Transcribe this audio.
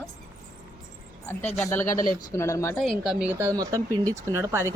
అంటే గడ్డలు గడ్డలు వేపించుకున్నాడు అనమాట. ఇంకా మిగతాది మొత్తం పిండించుకున్నాడు. 10.